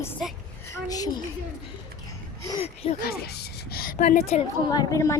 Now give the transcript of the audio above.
Şimdi. Yok arkadaşlar. Bende telefon var. Benim.